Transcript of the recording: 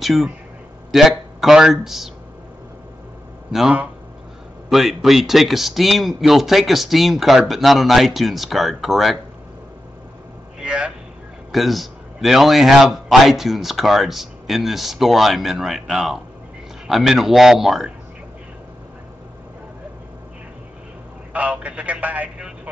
Two deck cards? No? But you take a Steam, you'll take a Steam card, but not an iTunes card, correct? Yes. Because they only have iTunes cards in this store I'm in right now. I'm in Walmart. Oh, okay, so you can buy iTunes.